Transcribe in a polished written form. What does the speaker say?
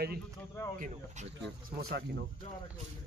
جی، کنو۔ سموسہ کنو۔